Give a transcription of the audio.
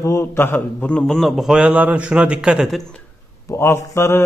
Bu hoyaların şuna dikkat edin. Bu altları.